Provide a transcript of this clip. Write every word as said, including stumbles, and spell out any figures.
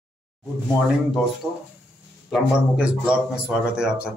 Good morning दोस्तों, plumber Mukesh blog में स्वागत है आप सब।